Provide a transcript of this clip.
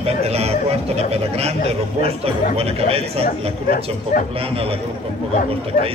La quarta è una bella grande, robusta, con buona cavezza, la cruzza un poco plana, la gruppa un poco corta.